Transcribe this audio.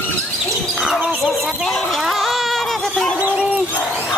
Oh, this is a baby. Oh, that's a pretty baby.